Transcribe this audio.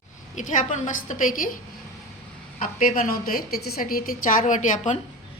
इथे आपण मस्तपैकी आप्पे बनवतो आहे. त्याच्यासाठी इथे 4 वाटी आपण.